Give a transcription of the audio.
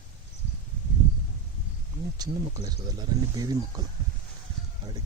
అన్ని చిన్న మొక్కలే సోదరులారా, అన్ని బేబీ మొక్కలు. ఆల్రెడీ.